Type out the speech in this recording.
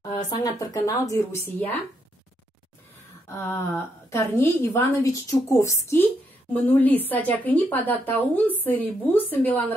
Sangat terkenal di Rusia. Корней Иванович Чуковский menulis sajak ini pada tahun 1900.